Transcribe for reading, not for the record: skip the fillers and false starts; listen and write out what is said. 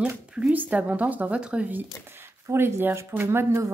Plus d'abondance dans votre vie. Pour les vierges, pour le mois de novembre.